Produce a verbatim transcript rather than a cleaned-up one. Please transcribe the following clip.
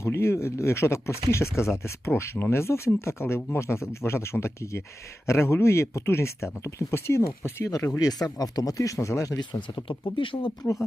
Якщо так простіше сказати, спрощено, не зовсім так, але можна вважати, що воно так і є. Регулює потужність тена. Тобто він постійно, постійно регулює сам автоматично, залежно від сонця. Тобто побільшала напруга.